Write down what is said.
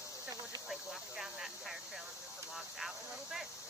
So we'll just like walk down that entire trail and move the logs out a little bit.